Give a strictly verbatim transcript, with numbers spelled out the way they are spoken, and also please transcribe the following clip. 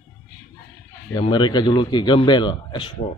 Yang mereka juluki Gembel Expo.